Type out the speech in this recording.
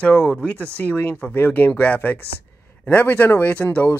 Would reach the ceiling for video game graphics. And every generation those